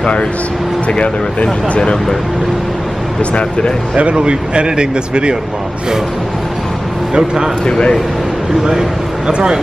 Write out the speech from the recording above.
Cars together with engines in them, but just not today. Evan will be editing this video tomorrow, so no time. Too late. Too late. That's all right.